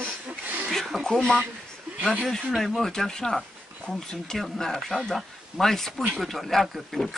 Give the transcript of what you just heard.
Și acum, avem și noi, mă, uite așa, cum suntem noi așa, dar mai spui câte o leacă prin.